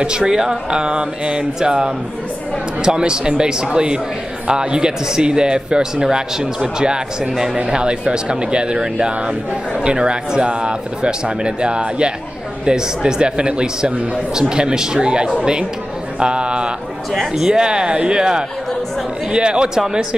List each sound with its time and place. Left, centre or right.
0.0 s speech: right